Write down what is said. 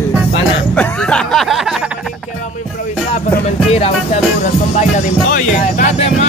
Pana. Que vamos a improvisar, pero mentira, usted duro, son vainas de improvisar. Oye, estate.